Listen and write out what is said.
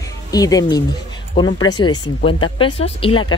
Y de Minnie, con un precio de 50 pesos y la caja.